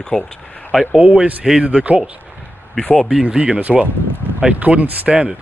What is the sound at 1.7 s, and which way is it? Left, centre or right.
Speech, right.